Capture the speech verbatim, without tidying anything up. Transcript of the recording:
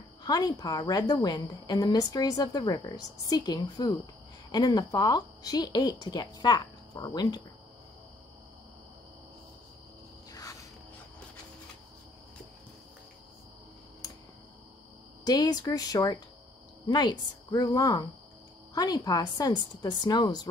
Honeypaw read the wind and the mysteries of the rivers, seeking food. And in the fall, she ate to get fat for winter. Days grew short, nights grew long. Honeypaw sensed the snows.